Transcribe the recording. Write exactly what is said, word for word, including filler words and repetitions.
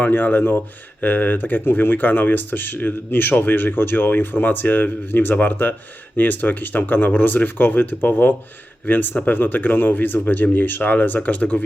Ale no, e, tak jak mówię, mój kanał jest dość niszowy, jeżeli chodzi o informacje w nim zawarte. Nie jest to jakiś tam kanał rozrywkowy typowo, więc na pewno te grono widzów będzie mniejsze, ale za każdego